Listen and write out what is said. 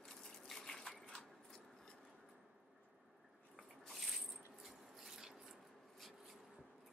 (no speech)